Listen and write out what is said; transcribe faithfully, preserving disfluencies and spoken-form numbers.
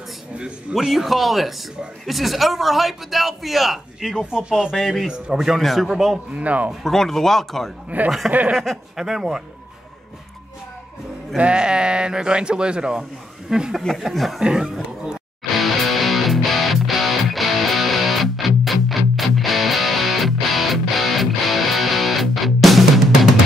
What do you call this? This is over-Hypadelphia! Eagle football, baby. Are we going to No. Super Bowl? No. We're going to the wild card. And then what? Then we're going to lose it all. Yeah.